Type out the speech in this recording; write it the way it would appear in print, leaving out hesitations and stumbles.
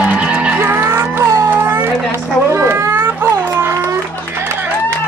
Yeah, boy! And that's how it works. Yeah, boy!